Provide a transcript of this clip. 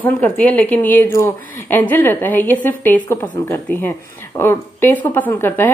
पसंद करती है, लेकिन ये जो एंजल रहता है ये सिर्फ टेस को पसंद करती है और टेस को पसंद करता है।